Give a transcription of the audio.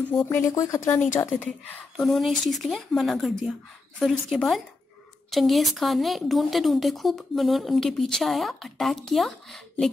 वो अपने लिए कोई ख़तरा नहीं चाहते थे, तो उन्होंने इस चीज़ के लिए मना कर दिया। फिर उसके बाद चंगेज़ खान ने ढूंढते ढूंढते खूब उनके पीछे आया, अटैक किया। लेकिन।